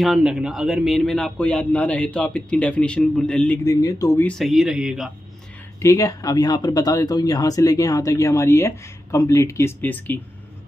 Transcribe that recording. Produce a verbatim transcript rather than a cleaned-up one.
ध्यान रखना, अगर मेन मेन आपको याद ना रहे तो आप इतनी डेफिनेशन लिख देंगे तो भी सही रहेगा, ठीक है। अब यहाँ पर बता देता हूँ, यहाँ से लेके यहाँ तक ये हमारी है कंप्लीट की स्पेस की।